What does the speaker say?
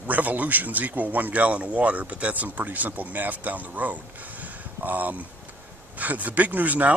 Revolutions equal 1 gallon of water, but that's some pretty simple math down the road. The big news now